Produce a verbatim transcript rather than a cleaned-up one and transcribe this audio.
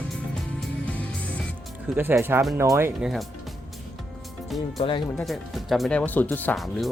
คือกระแสชาร์จมันน้อยนะครับ ที่ตอนแรกที่มันน่าจะผมจำไม่ได้ว่า ศูนย์จุดสาม หรือ